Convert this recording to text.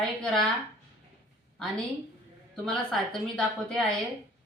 करा आणि तुम्हाला साहित्य मी दाखवते आहे.